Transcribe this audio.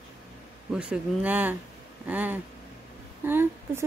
Busog na. Ah. Ah, busog.